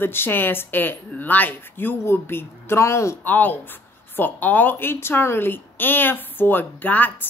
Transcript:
Chance at life. You will be thrown off for all eternity and forgotten.